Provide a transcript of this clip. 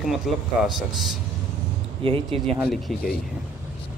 मतलब cos x, यही चीज़ यहाँ लिखी गई है।